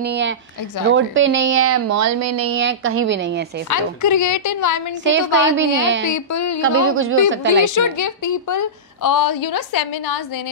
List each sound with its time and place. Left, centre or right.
0.0 s a woman's voice: right
3.7 s a woman's voice: left
5.0 s a woman's voice: right
6.1 s a woman's voice: left
6.6 s speech: right
7.6 s a woman's voice: left